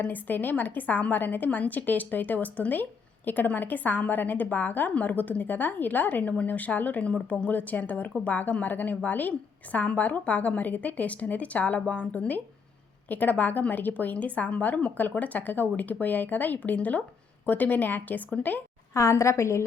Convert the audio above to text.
ఇస్తేనే మనకి సాంబార్ అనేది మంచి టేస్ట్ అయితే వస్తుంది. ఇక్కడ మనకి సాంబార్ అనేది బాగా మరుగుతుంది కదా, ఇలా 2-3 నిమిషాలు 2-3 పొంగులు వచ్చేంత వరకు బాగా మరగనివ్వాలి. సాంబారు బాగా మరిగితే టేస్ట్ అనేది చాలా బాగుంటుంది. ఇక్కడ బాగా మరిగిపోయింది సాంబారు, ముక్కలు కూడా చక్కగా ఉడికిపోయాయి కదా. ఇప్పుడు ఇందులో కొత్తిమీరని యాడ్ చేసుకుంటే ఆంధ్ర పెళ్ళిళ్ళ.